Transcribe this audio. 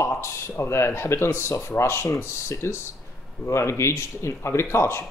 Part of the inhabitants of Russian cities were engaged in agriculture.